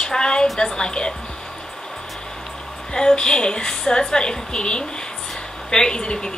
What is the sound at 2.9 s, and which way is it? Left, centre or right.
A woman's voice, centre.